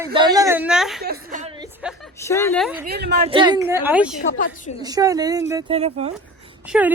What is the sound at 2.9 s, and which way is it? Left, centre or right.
Speech, right.